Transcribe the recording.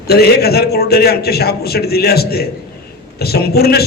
तर 1000 करोड जरी आमच्या शहापूरसाठी दिले असते तर संपूर्ण.